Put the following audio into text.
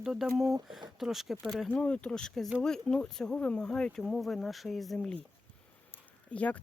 Додамо трошки перегною, трошки золи. Ну, цього вимагають умови нашої землі. Як